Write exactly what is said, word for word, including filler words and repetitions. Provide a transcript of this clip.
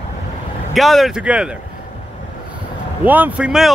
Gather together. One female.